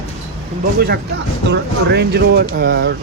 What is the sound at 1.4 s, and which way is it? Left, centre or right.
Speech, right.